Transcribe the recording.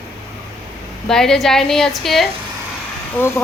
বাইরে যায়নি আজকে ও।